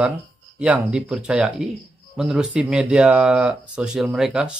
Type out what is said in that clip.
yang dipercayai menerusi media sosial mereka.